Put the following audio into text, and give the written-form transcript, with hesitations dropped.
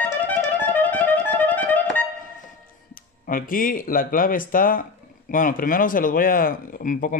Aquí la clave está, bueno, primero se los voy a un poco